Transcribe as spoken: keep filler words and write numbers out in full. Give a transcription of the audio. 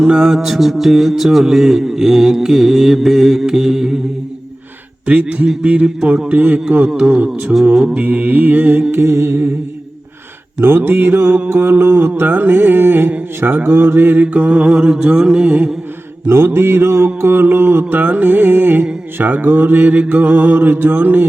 না ছুটে চলে এঁকে বেঁকে, পৃথিবীর পটে কত ছবি এঁকে। নদীর কলতানে সাগরের গর্জনে, নদীর কলতানে সাগরের গর্জনে।